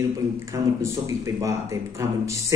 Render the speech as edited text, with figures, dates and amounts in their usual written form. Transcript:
Khnang ban pynsuk ïa ki paidbah te khnang ban